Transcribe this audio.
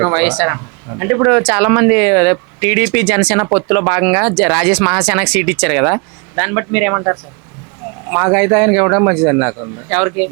వైఎస్ఆర్. అంటే ఇప్పుడు చాలా మంది టీడీపీ జనసేన పొత్తులో భాగంగా రాజేష్ మహాసేనకి సీట్ ఇచ్చారు కదా, దాన్ని బట్టి మీరు ఏమంటారు సార్? మాకైతే ఆయనకి ఇవ్వడం మంచిదండి నాకు. ఎవరికి?